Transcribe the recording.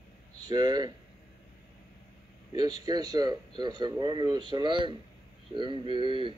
שיש קשר של חברון לירושלים, שהם.